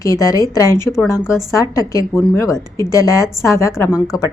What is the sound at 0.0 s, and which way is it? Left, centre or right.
A woman's voice, centre.